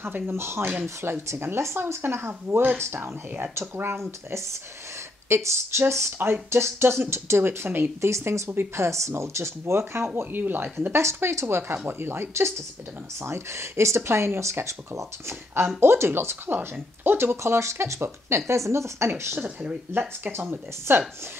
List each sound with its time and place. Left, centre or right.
0.0 s speech: right
8.1 s speech: right
11.0 s speech: right
17.4 s speech: right
19.4 s speech: right
19.9 s speech: right